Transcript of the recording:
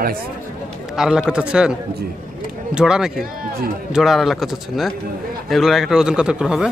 2.5 লাখ চাচ্ছেন? জি। জোড়া নাকি? জি। জোড়া 2.5 লাখ চাচ্ছেন না? এগুলোর একটা ওজন কত করে হবে?